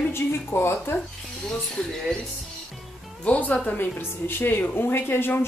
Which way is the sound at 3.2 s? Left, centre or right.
Left.